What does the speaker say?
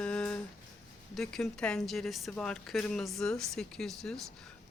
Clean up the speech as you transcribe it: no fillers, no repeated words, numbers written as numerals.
Döküm tenceresi var kırmızı 800.